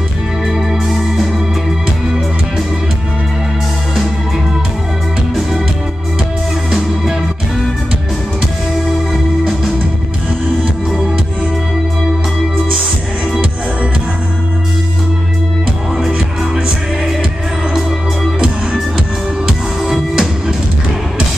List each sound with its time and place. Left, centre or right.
0.8 s music: centre
8.8 s music: centre
16.1 s music: right
19.8 s music: centre